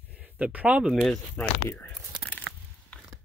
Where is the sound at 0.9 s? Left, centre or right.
Centre.